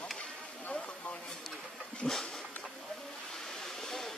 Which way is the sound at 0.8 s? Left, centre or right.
Left.